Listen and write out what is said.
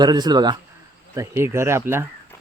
घर दिसेल बघा. तर हे घर आहे आपल्या.